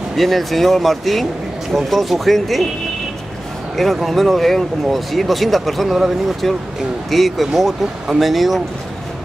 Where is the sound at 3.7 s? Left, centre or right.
Centre.